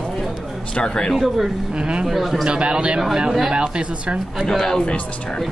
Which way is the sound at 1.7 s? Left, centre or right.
Right.